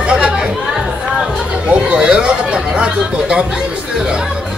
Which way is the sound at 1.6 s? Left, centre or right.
Centre.